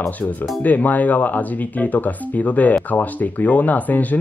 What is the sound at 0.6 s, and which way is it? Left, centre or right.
Speech, left.